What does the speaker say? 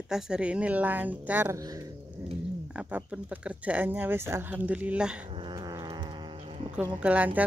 Kita hari ini lancar. Apapun pekerjaannya wis alhamdulillah. Moga-moga lancar.